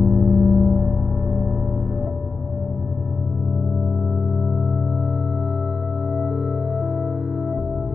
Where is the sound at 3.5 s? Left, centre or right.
Centre.